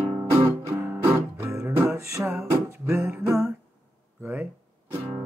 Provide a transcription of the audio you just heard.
You better not shout, you better not, right?